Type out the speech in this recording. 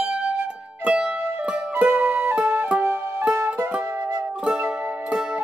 (no speech)